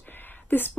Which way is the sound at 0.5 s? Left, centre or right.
Left.